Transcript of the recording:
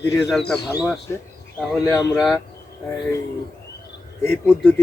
যদি রেজাল্টটা ভালো আসে তাহলে আমরা এই পদ্ধতি।